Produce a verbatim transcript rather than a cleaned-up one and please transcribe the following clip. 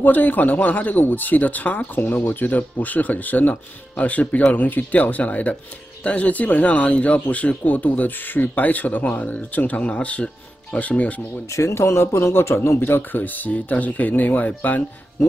不过这一款的话，它这个武器的插孔呢，我觉得不是很深呢，啊，是比较容易去掉下来的。但是基本上啊，你只要不是过度的去掰扯的话，正常拿持，而是没有什么问题。拳头呢不能够转动比较可惜，但是可以内外扳。拇。